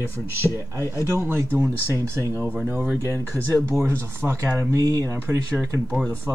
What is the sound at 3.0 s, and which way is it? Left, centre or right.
Speech, right.